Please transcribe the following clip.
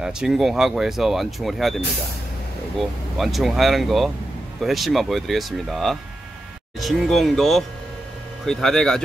진공하고 해서 완충을 해야 됩니다. 그리고 완충하는 거 또 핵심만 보여드리겠습니다. 진공도 거의 다 돼가죠.